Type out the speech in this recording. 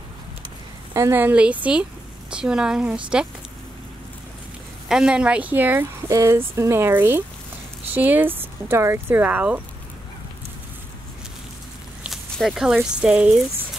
And then Lacey chewing on her stick. And then right here is Mary. She is dark throughout. The color stays.